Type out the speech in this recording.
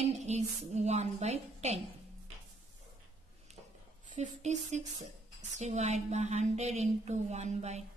Is 1 by 10. 56 divided by 100 into 1 by